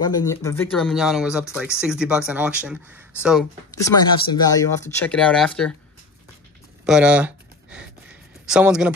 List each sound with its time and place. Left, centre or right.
0.0 s speech: centre
3.7 s speech: centre
6.9 s a sound: centre